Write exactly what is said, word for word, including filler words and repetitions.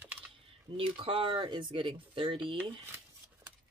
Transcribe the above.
New car is getting thirty.